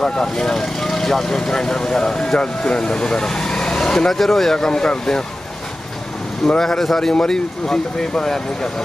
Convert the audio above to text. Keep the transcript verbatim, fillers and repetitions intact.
کرنے آں، جگ گرائنڈر وغیرہ۔ جگ گرائنڈر وغیرہ۔ کنا چر ہویا کم کردیاں؟ میرا خیال اے ساری عمر ای تسیں۔ تقریباً نہیں زیادہ۔